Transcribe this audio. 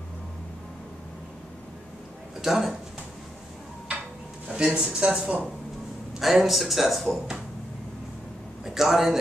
I've done it. I've been successful. I am successful. I got in there.